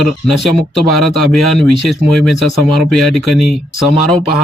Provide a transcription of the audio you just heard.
नशामुक्त भारत अभियान विशेष मोहिमेचा समारोप या ठिकाणी समारोप हा.